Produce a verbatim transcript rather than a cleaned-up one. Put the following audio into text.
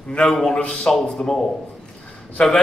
No one has solved them all. So they